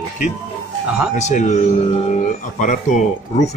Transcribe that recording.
Aquí. Ajá. Es el aparato Ruflex.